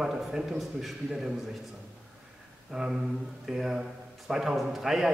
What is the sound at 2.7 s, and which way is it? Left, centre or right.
A man's voice, centre.